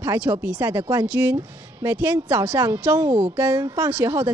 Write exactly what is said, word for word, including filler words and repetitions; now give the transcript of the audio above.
排球比赛的冠军。每天早上、中午跟放学后的。